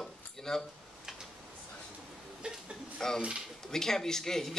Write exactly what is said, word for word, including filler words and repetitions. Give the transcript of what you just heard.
You know? Um, we can't be scared. You